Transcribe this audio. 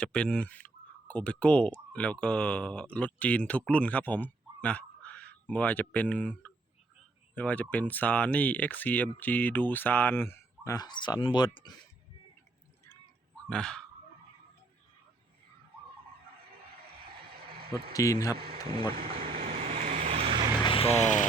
จะเป็น โกเบโก้แล้วก็ รถจีนทุกรุ่นครับผมนะ ไม่ว่าจะเป็น ซานี่ XCMG ดูซานนะซันเวิร์ด นะ รถจีนครับทั้งหมด ก็